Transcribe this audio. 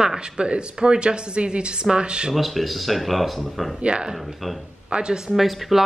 Smash, but it's probably just as easy to smash. It must be, it's the same glass on the front. Yeah. That'll be fine. Most people